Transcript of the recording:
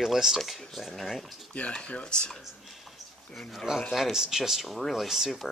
Realistic then, right? Yeah, here, let's. Oh, that is just really super.